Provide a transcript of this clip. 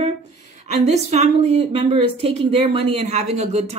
And this family member is taking their money and having a good time.